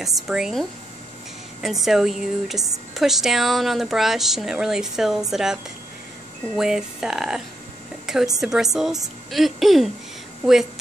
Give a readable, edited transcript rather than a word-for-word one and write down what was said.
A spring, and so you just push down on the brush and it really fills it up with, coats the bristles with